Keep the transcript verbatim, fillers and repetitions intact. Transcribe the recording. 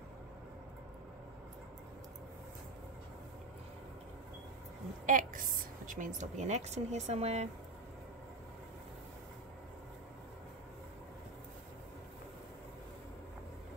An X, which means there'll be an X in here somewhere.